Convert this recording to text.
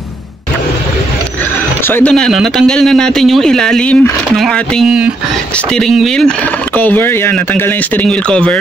So ito na, no, natanggal na natin yung ilalim ng ating steering wheel cover. Yan, natanggal na yung steering wheel cover.